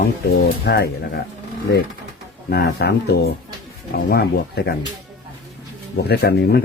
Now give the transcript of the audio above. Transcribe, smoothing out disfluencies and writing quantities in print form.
องตัวท้ายแล้วก็เลข หน้าสามตัวเอามาบวกใส่กัน บวกใส่กันนี่มัน